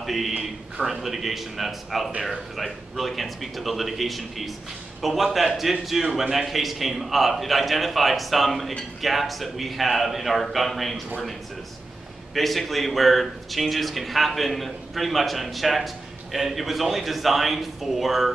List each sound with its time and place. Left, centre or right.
0.0 s a sound: centre
0.4 s speech: centre
12.4 s speech: centre